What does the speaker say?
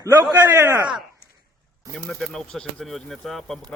लवकर येणार. निम्न तेरणा उपसा सिंचन योजनेचा पंप.